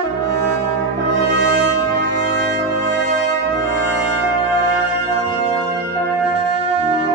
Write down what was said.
(no speech)